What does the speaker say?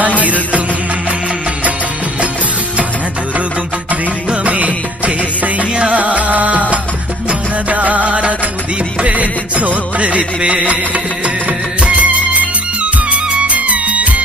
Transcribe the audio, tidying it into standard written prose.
இருக்கும். மனதுருகும் தெய்வமே ஏசையா, மனதார துதிப்பேன், சோத்தரிப்பேன்.